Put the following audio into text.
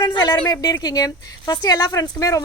Friends எல்லாருமே எப்படி இருக்கீங்க? ஃபர்ஸ்ட் எல்லா ஃப்ரெண்ட்ஸ்க்குமே ரொம்ப